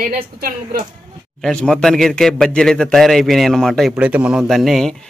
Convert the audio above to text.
Friends మొత్తానికి అయితే బజ్జీలు అయితే తయారైపోయినాయి అన్నమాట. ఇప్పుడైతే మనం దాన్ని